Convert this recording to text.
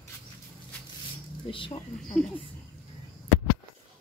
Besok panas.